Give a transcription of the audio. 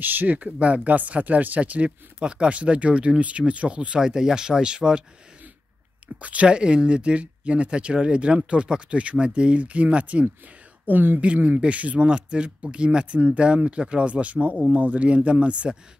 İşıq və qaz xətləri çəkilib. Bax, qarşıda gördüyünüz kimi çoxlu sayda yaşayış var. Küçə enlidir. Yenə təkrar edirəm, torpaq tökmə deyil. Qiyməti 11.500 manatdır. Bu qiymətində mütləq razılaşma olmalıdır. Yenidən mən sizə